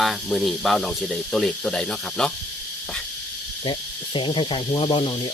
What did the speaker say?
มื้อนี้บ่าวหนองสิได้ตัวเลขตัวใดเนาะครับเนาะ และแสงข้างๆหัวบ่าวหนองนี่